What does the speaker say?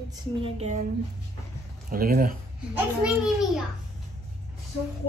It's me again. Halika na. It's me, Mia. So